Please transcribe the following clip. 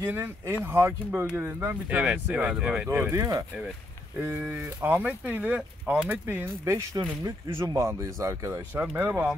Bölgenin en hakim bölgelerinden bir tanesi galiba. Doğru değil mi? Evet. Ahmet Bey'in 5 dönümlük üzüm bağındayız arkadaşlar. Merhaba.